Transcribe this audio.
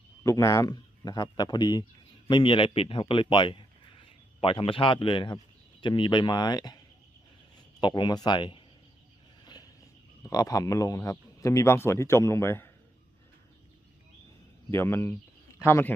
ลูกน้ำนะครับ แต่พอดีไม่มีอะไรปิดนะครับ ก็เลยปล่อยธรรมชาติไปเลยนะครับ จะมีใบไม้ ตกลงมาใส่ แล้วก็เอาผำมาลงนะครับ จะมีบางส่วนที่จมลงไป เดี๋ยวมันถ้ามันแข็ง